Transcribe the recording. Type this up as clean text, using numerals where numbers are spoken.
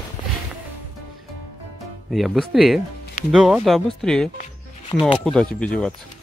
Я быстрее. Да, да, быстрее. Ну, а куда тебе деваться?